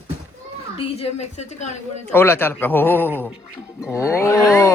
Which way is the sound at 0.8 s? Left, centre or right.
Left.